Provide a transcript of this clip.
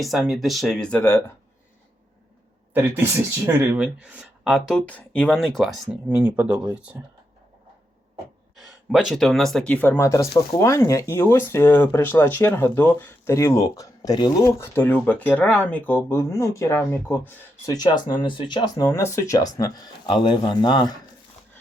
Самі дешеві за 3000 гривень. А тут і вони класні, мені подобаються. Бачите, у нас такий формат розпакування, і ось прийшла черга до тарілок. Тарілок, хто любить кераміку, обливну кераміку, сучасну, не сучасну, у нас сучасна, але вона.